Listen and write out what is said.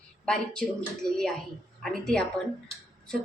बारीक चिरून घेतलेली आहे आणि ते आपण स्वच्छ.